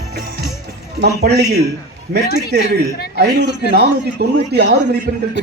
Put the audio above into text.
நம் பள்ளியில் மெட்ரிக் தேர்வில் 500க்கு 496 மதிப்பெண்கள்.